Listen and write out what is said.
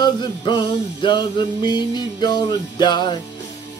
It burns doesn't mean you're gonna die.